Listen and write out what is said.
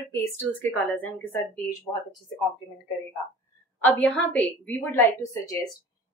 Pastels के colours हैं, उनके साथ बेज बहुत अच्छे से कॉम्प्लीमेंट करेगा। अब यहाँ पे we would like to suggest.